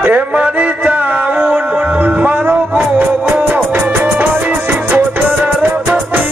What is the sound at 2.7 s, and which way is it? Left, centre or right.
Music, right.